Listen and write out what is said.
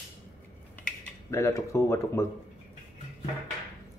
Đây là trục thu và trục mực.